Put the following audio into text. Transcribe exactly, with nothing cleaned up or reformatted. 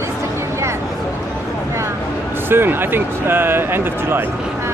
Released him yet? Yeah. Soon, I think uh, end of July.